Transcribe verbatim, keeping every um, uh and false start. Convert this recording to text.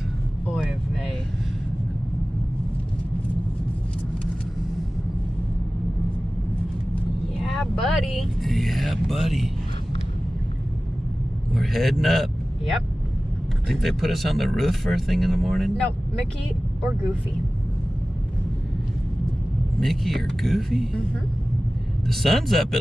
Oy vey. Yeah, buddy. Yeah, buddy. We're heading up. Yep. I think they put us on the roof for a thing in the morning. No, Mickey or Goofy. Mickey or Goofy? Mm-hmm. The sun's up at